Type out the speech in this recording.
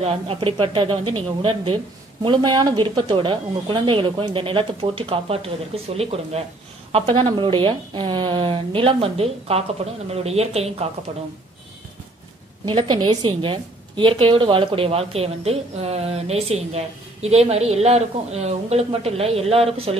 அப்படிப்பட்டதை வந்து நீங்கள் உணர்ந்து முழுமையான விருப்பத்தோட உங்கள் குழந்தைகளுக்கும் இந்த நிலத்தை போற்றி காப்பாற்றுவதற்கு சொல்லிக் கொடுங்க. அப்பதான் நம்மளுடைய நிலம் வந்து காக்கப்படும், நம்மளுடைய இயற்கையும் காக்கப்படும். நிலத்தை நேசிங்க, இயற்கையோடு வாழக்கூடிய வாழ்க்கையை வந்து நேசியுங்க. இதே மாதிரி எல்லாருக்கும், உங்களுக்கு மட்டும் இல்லை, எல்லாருக்கும் சொல்லி.